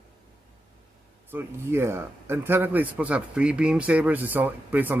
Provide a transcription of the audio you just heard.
So yeah, and technically it's supposed to have 3 beam sabers. It's only based on